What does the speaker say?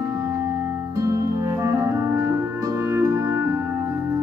(no speech)